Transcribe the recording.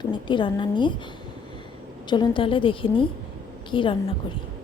একটি রান্না নিয়ে। চলুন তাহলে দেখে নিই কী রান্না করি।